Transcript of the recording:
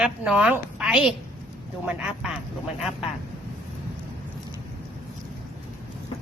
งับน้องไป ดูมันอ้าปาก ดูมันอ้าปาก